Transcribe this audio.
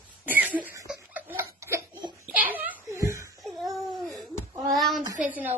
Oh, that one's pissing over.